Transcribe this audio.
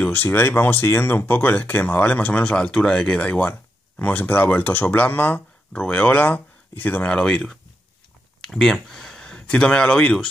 Si veis, vamos siguiendo un poco el esquema, ¿vale? Más o menos a la altura que queda igual. Hemos empezado por el toxoplasma, rubeola y citomegalovirus. Bien, citomegalovirus.